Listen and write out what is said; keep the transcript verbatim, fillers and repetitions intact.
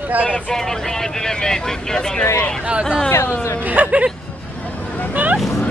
From the former guards and inmates who served on the Great. That was awesome.